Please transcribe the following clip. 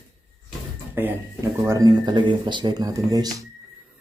Ayan, nagwa-warning na talaga yung flashlight natin, guys.